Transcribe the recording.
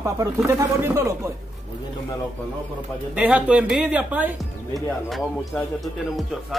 Pero tú te estás volviendo loco. Volviéndome loco, no, pero para yo. Deja tu envidia, pay. Envidia no, muchacho, tú tienes muchos años.